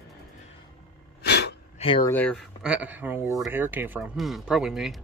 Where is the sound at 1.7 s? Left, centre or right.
Left.